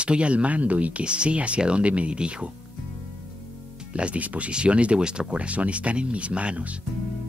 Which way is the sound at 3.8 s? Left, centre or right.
Right.